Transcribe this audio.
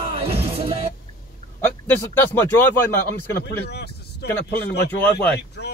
That's my driveway, mate. I'm just going to pull in, into my driveway.